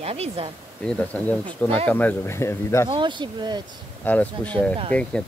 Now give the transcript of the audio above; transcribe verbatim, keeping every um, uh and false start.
Ja widzę. Widać, no nie wiem, czy tu na kamerze widać. Musi być. Ale spójrzcie, jak tak. pięknie.